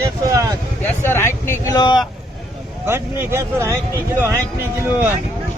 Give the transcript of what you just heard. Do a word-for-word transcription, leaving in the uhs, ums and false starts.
કેસર સાઠ ની કિલો. કંચની કેસર સાઠ ની કિલો, સાઠ ની કિલો.